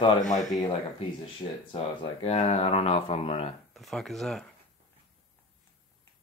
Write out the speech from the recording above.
Thought it might be like a piece of shit, so I was like, I don't know if I'm gonna. The fuck is that?